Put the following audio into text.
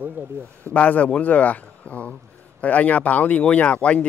3 giờ 4 giờ à? Đấy, anh Páo thì ngôi nhà của anh.